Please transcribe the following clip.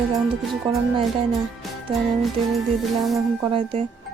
এখন তো কিছু করার নাই, তাই না? তো আমি তেল দিয়ে দিলাম এখন কড়াইতে।